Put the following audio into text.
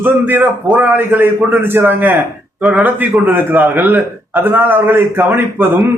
சுதந்திர போராளிகளை கொண்டு என்ன செய்றாங்க, நடத்தி கொண்டிருக்கிறார்கள். அதனால் அவர்களை கவனிப்பதும்.